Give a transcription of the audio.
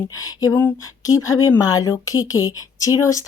এবং কিভাবে মা লক্ষ্মীকে চিরস্থায়ী।